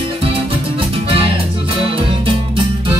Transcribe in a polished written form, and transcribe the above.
Eso suena bonito.